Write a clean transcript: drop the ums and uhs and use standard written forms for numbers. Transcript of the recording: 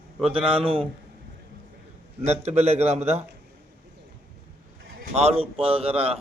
ಇವತ್ತು ನಾನು ನತ್ತಬೆಲೆ ಗ್ರಾಮದ ಹಾಲು ಉತ್ಪಾದಕರ.